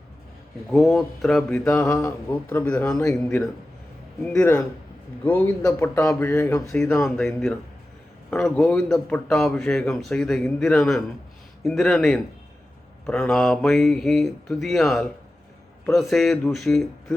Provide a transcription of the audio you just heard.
கோத்திரபிதா, கோத்திரபிதகான்னா இந்திரன். இந்திரன் கோவிந்த பட்டாபிஷேகம் செய்தான் அந்த இந்திரன். ஆனால் கோவிந்த பட்டாபிஷேகம் செய்த இந்திரனின் பிரணாமைஹி துதியால் பிரசேதுஷி.